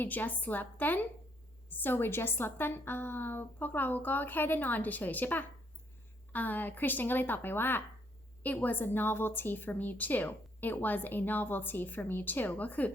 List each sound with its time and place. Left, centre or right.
0.0 s a woman's voice: left